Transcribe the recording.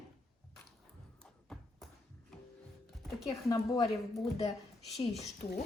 Таких наборів буде 6 штук.